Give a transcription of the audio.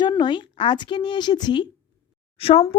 জন্যই আজকে নিয়ে এসেছি সম্পূর্ণ।